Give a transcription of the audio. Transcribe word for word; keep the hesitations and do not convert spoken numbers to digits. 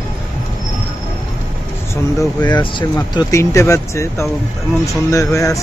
সন্ধ্যা হয়ে আসছে, মাত্র তিনটে বাজছে, তাও এমন সন্ধ্যা হয়ে আসছে।